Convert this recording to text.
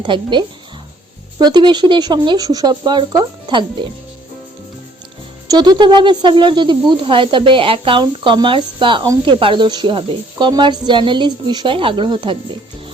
থাকবে। প্রতিবেশীদের সঙ্গে সুসম্পর্ক থাকবে। চতুর্থভাবে সাবলর্ড যদি বুধ হয় তবে অ্যাকাউন্ট, কমার্স বা অঙ্কে পারদর্শী হবে। কমার্স, জার্নালিস্ট বিষয়ে আগ্রহ থাকবে।